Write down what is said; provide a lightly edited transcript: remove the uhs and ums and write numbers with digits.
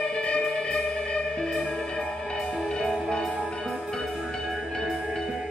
(no speech)